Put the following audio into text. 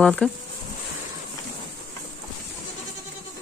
Ладка.